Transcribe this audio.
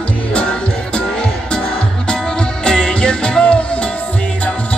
Ella es mi golosina.